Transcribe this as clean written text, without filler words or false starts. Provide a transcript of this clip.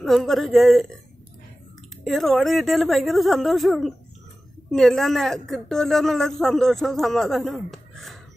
Member ഈ road കിട്ടിയാൽ ഭയങ്കര സന്തോഷമുണ്ട്. ഇനി എല്ലാം കിട്ടുമല്ലോ എന്നുള്ളൊരു സന്തോഷവും സമാധാനമുണ്ട്.